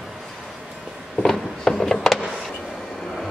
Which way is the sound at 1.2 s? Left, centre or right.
Centre.